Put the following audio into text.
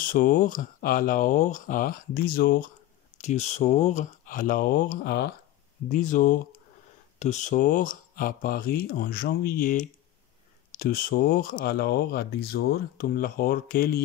Sors à Lahore à 10 heures. Tu sors à Lahore à 10 heures. Tu sors à Paris en janvier. Tu sors à Lahore à 10 heures. तुम लाहौर के लिए।